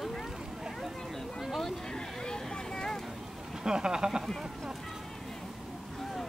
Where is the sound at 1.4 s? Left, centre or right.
Centre.